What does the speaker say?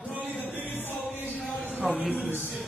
Probably.